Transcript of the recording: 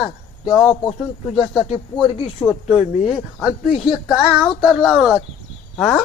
तेव्हापासून तुझ्यासाठी पोरगी शोधतोय मी आणि तू हे काय अवतार लावला हा?